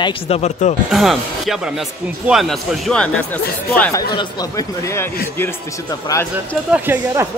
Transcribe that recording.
Reikšis dabar tu. Chebra, mes pumpuojam, mes važiuojam, mes nesustojam. Aivaras labai norėjo išgirsti šitą frazę. Čia tokia gera.